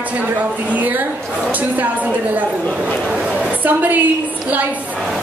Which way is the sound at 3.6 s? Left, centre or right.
Right.